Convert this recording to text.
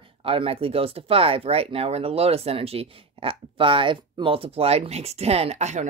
automatically goes to 5, right? Now we're in the lotus energy. 5 multiplied makes 10. I don't know.